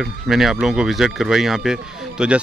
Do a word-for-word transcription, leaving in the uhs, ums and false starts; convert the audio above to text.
मैंने आप लोगों को विज़िट करवाई यहाँ पे। तो जैसे।